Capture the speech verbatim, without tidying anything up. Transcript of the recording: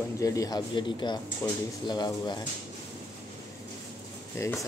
J D half J D का cold drinks लगा हुआ है। यही सब।